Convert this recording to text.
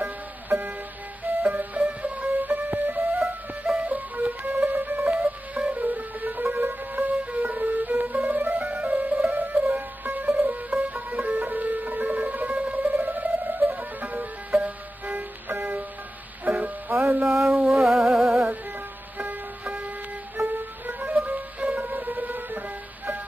اصحى العواد.